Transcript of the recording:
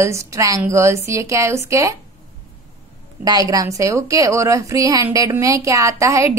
Triangles, ये क्या है उसके डायग्राम्स है। ओके, और फ्री हैंडेड में क्या आता है?